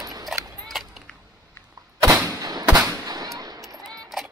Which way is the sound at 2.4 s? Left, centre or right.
Right.